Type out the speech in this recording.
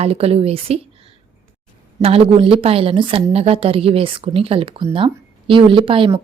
యాలకులు వేసి 4 ఉల్లిపాయలను సన్నగా తరిగి వేసుకుని కలుపుకుందాం. ఈ ఉల్లిపాయ.